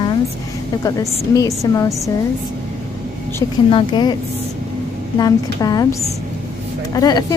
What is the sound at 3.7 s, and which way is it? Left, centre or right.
Speech, centre.